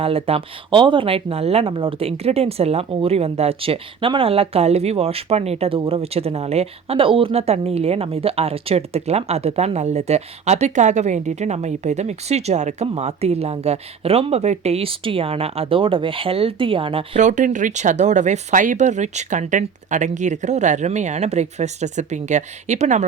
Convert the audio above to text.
தான். Over night நல்லா நம்மளோட இன்க்ரீடியன்ஸ் எல்லாம் ஊறி வந்தாச்சு. நம்ம நல்லா கழுவி வாஷ் பண்ணிவிட்டு அதை ஊற வச்சதுனாலே அந்த ஊறின தண்ணியிலே நம்ம இதை அரைச்சி எடுத்துக்கலாம். அதுதான் நல்லது. அதுக்காக வேண்டிட்டு நம்ம இப்போ இதை மிக்ஸி ஜாருக்கு மாற்றிடலாங்க. ரொம்பவே டேஸ்டியான, அதோடவே ஹெல்த்தியான, protein rich, அதோடவே fibre rich content அடங்கி இருக்கிற ஒரு அருமையான பிரேக்ஃபாஸ்ட் ரெசிபிங்க. இப்போ நம்ம.